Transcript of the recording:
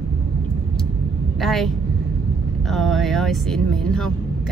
Đây. Trời ơi, xịn mịn không?